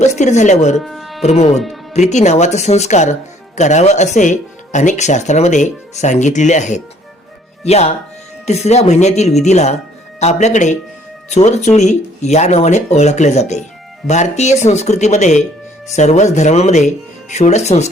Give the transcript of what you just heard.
स्थिर झाल्यावर प्रमोद प्रीती नावाचा संस्कार करावा असे अनेक शास्त्रांमध्ये सांगितलेले आहेत. या तिसऱ्या महिन्यातील विधीला आपल्याकडे चोरचुळी या नावाने ओळखले जाते. भारतीय संस्कृतीमध्ये सर्वच धर्मामध्ये षोडश संस्कार.